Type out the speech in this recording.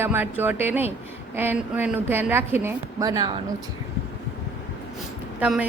ચોટે નહીં, એનું ધ્યાન રાખીને બનાવવાનું છે. તમે.